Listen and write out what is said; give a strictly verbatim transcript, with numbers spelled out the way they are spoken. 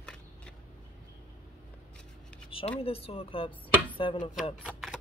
Show me this Two of Cups, Seven of Cups.